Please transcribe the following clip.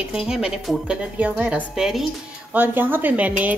देख रहे हैं मैंने फूड कलर लिया हुआ है रसबेरी, और यहाँ पे मैंने